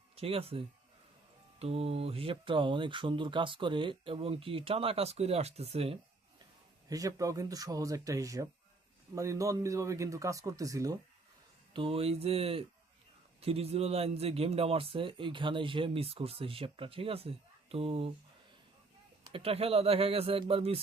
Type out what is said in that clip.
ঠিক আছে। তো হিসাবটা অনেক সুন্দর কাজ করে এবং কি টানা কাজ করে আসতেছে। হিসাবটাও কিন্তু সহজ একটা হিসাব, মানে নন মিসভাবে কিন্তু কাজ করতেছিল। তো এই যে 309 যে গেমটা মারছে, এইখানে সে মিস করছে হিসাবটা, ঠিক আছে। তো একটা খেলা দেখা গেছে একবার মিস।